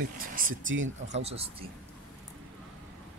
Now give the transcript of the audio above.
60 أو 65.